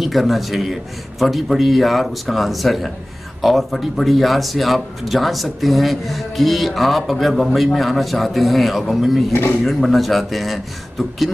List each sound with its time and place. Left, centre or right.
0.0 s speech: centre
9.3 s speech: left
9.7 s speech: centre